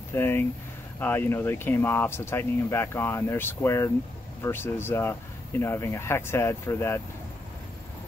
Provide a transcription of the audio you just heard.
Thing. You know, they came off, so tightening them back on. They're square versus, you know, having a hex head for that.